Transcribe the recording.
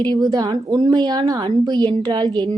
பிரிவுதான் உண்மையான அன்பு என்றால் என்ன?